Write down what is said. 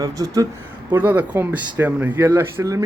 Mövcuddur. Burada da kombi sistemini yerləşdirilmiş.